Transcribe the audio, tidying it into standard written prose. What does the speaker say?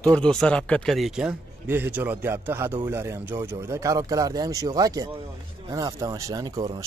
To'rt do'stlar, обкатка da ekan. Behijolat deyapti. Ходовой lari ham joy-joyida. Korobkalarda ham ish yo'q aka. Mana avtomashinani ko'rinishi.